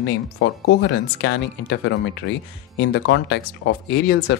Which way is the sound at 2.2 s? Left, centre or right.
Left.